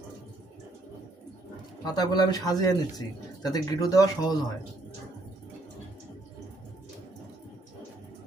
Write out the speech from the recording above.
পাতাগুলো আমি সাজিয়ে নিচ্ছি যাতে গিটু দেওয়া সহজ হয়।